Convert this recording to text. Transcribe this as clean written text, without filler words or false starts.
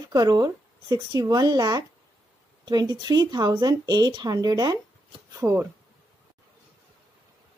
Crore 61 lakh 23,804.